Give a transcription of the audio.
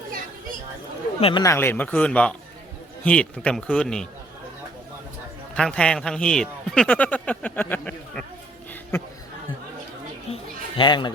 แม่นมันนั่งเล่นเมื่อคืนบ่ ฮีดตั้งแต่เมื่อคืนนี่ ทั้งแทงทั้งฮีด แทงน่ะ